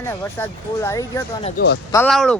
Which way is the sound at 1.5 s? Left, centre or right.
Left.